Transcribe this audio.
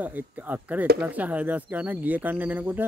අක්කර 1,06,000 ගාණක් ගිය කන්නේ වෙනකොට.